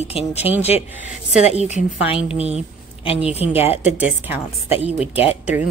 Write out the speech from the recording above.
You can change it so that you can find me and you can get the discounts that you would get through